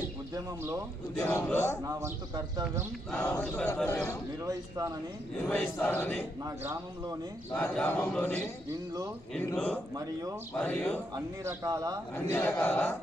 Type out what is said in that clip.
ఉద్యమంలో నా వంతు కర్తవ్యం నిర్వహిస్తానని నా గ్రామంలోని ఇండ్లు మరియు అన్ని రకాల.